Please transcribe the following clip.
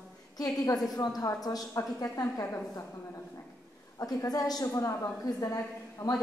Két igazi frontharcos, akiket nem kell bemutatnom önöknek. Akik az első vonalban küzdenek a magyar